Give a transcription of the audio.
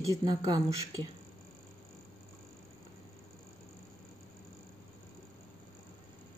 Сидит на камушке.